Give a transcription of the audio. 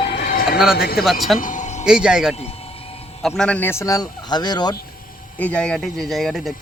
আপনারা দেখতে পাচ্ছেন এই জায়গাটি, আপনারা national highway road, এই জায়গাটি, যে জায়গাটি দেখতে।